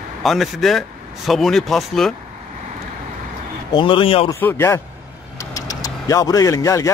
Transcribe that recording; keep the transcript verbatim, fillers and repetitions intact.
Annesi de Sabuni Paslı. Onların yavrusu gel. Ya buraya gelin, gel gel.